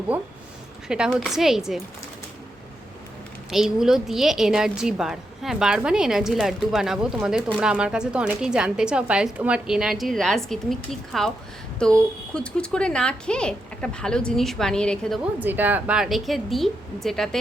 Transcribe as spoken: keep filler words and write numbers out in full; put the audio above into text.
সেটা হচ্ছে এই যে এইগুলো দিয়ে এনার্জি বার। হ্যাঁ, বার মানে এনার্জি লাড্ডু বানাবো তোমাদের। তোমরা আমার কাছে তো অনেকেই জানতে চাও, পায়েল তোমার এনার্জির রাজ কি, তুমি কী খাও? তো খুচখুচ করে না খেয়ে একটা ভালো জিনিস বানিয়ে রেখে দেবো, যেটা বা রেখে দিই, যেটাতে।